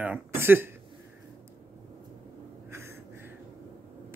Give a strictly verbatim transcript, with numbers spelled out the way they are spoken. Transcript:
Now.